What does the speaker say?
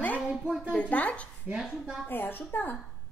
Né? É importante. Verdade? É ajudar. É ajudar.